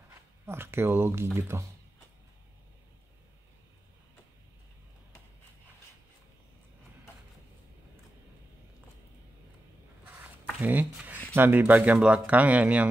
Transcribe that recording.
arkeologi gitu. Oke. Nah, di bagian belakang ya, ini yang